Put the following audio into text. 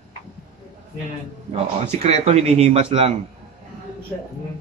Yan. Oo, ang sikreto hinihimas lang.